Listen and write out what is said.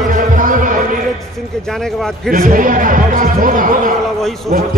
और नीरज सिंह के जाने के बाद फिर से वाला वही सोशल।